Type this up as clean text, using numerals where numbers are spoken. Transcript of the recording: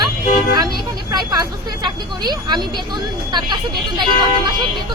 আমি এখানে প্রায় 5 বছর থেকে চাকরি করি। আমি বেতন তার কাছে বেতন দেয়নি, গত মাসে বেতন।